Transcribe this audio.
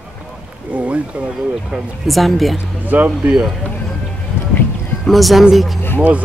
Oh, when? Canada, we are coming. Zambia. Zambia. Mozambique.